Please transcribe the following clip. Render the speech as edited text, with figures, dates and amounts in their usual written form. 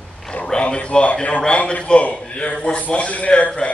Around the clock and around the globe, the Air Force launches an aircraft.